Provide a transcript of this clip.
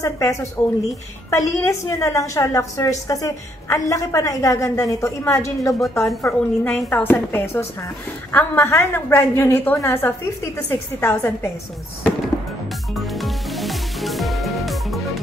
Pesos only. Palinis nyo na lang siya, Luxers, kasi ang laki pa na igaganda nito. Imagine Louboutin for only 9,000 pesos, ha. Ang mahal ng brand nyo nito, nasa 50 to 60,000 pesos.